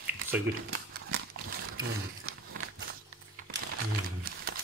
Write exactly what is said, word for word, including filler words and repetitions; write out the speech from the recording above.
So good. Mm. Mm.